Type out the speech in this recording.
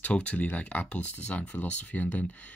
Totally like Apple's design philosophy. And then